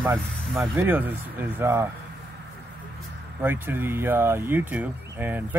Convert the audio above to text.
My videos is right to the YouTube and.